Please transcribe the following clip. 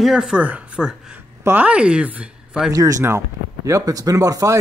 Here for 5 years now. Yep, it's been about 5